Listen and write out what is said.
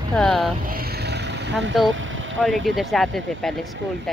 हाँ, हम तो ऑलरेडी उधर से आते थे पहले स्कूल टाइम।